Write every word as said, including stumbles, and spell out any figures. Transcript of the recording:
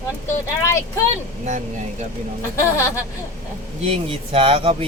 มันเกิดอะไรขึ้น นั่นไงครับพี่น้อง ยิ่งอิจฉาก็ไป